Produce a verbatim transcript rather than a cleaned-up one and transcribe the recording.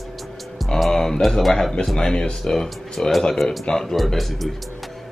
Um, that's where I have miscellaneous stuff. So that's like a junk drawer basically.